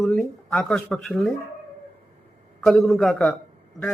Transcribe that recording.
ఆకాశ పక్షుల్ని కలుగును గాక.